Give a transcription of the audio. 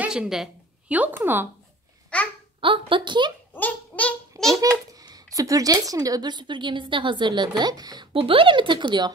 İçinde. Yok mu? Ah, bakayım. Evet. Süpüreceğiz şimdi. Öbür süpürgemizi de hazırladık. Bu böyle mi takılıyor?